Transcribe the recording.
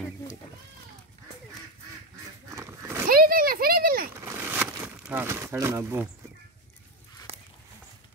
ছেড়ে দেন না, ছেড়ে দেন না। থাক, ছাড়ো না আব্বু।